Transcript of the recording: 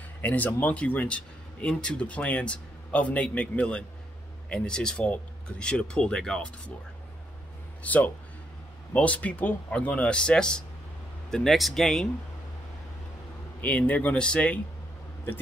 And is a monkey wrench into the plans of Nate McMillan, and it's his fault because he should have pulled that guy off the floor. So, most people are going to assess the next game, and they're going to say that